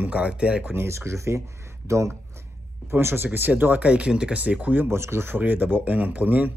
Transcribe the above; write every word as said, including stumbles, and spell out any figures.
Mon caractère, il connaît ce que je fais. Donc, première chose, c'est que s'il y a deux racailles qui viennent te casser les couilles, bon, ce que je ferai d'abord un en premier.